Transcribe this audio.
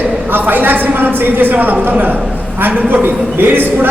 ఆ 5 ల్యాక్స్ని మనం సేవ్ చేసే వాళ్ళు అవుతాం కదా. అండ్ ఇంకోటి, లేడీస్ కూడా.